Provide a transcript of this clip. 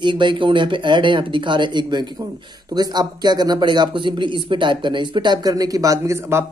एक bank account यहाँ पे ऐड है, यहाँ पे दिखा रहा है एक बैंक अकाउंट। तो गाइस आप क्या करना पड़ेगा, आपको सिंपली इस पे टाइप करना है। इस पे टाइप करने के बाद में अब आप